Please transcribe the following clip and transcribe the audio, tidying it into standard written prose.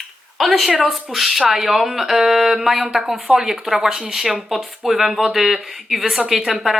One się rozpuszczają, mają taką folię, która właśnie się pod wpływem wody i wysokiej temperatury